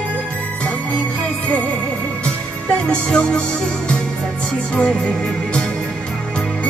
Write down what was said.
山盟海誓变伤心17月。